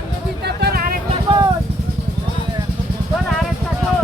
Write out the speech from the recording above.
তোর আরেকটা।